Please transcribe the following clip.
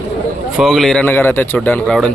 ఫోగులు ఈరన్న గారు అయితే చూడడానికి రావడం.